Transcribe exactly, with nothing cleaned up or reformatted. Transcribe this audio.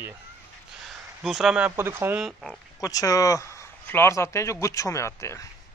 दूसरा मैं आपको दिखाऊं, कुछ फ्लावर्स आते हैं जो गुच्छों में आते हैं।